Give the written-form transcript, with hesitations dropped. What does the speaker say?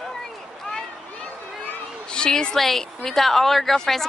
She's late. We've got all our girlfriends.